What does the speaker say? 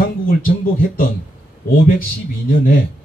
한국을 정복했던 512년에.